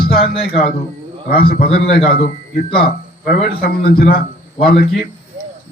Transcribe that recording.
రాష్ట్రాన్నే కాదు, రాష్ట్ర ప్రజలనే కాదు, ఇట్లా ప్రైవేట్ సంబంధించిన వాళ్ళకి.